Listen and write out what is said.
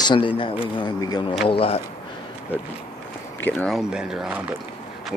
Sunday night, we're going to be going a whole lot, but getting our own bender on, but we'll